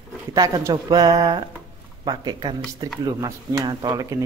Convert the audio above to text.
Kita akan coba pakaikan listrik dulu, maksudnya tolek ini.